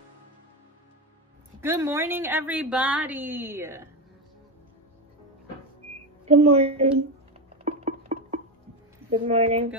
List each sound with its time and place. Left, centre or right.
1.6 s a woman's voice: centre
6.2 s speech: centre
7.6 s music: centre
9.2 s speech: centre